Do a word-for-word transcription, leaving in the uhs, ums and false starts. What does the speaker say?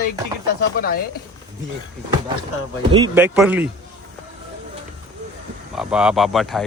एक तिकीट तसा पण आहे. ही बॅग पडली. बाबा बाबा ठाय.